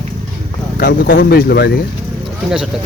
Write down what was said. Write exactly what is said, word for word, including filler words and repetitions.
কালকে কখন বেরিয়েছিল বাড়ি থেকে? তিনটা চারটা।